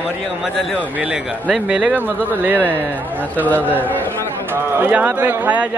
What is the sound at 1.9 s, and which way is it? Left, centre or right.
Speech, right.